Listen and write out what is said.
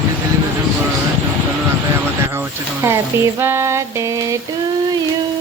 Celebration করা হবে। তো চলো, রাতে আবার দেখা হচ্ছে তোমাদের। Happy birthday to you.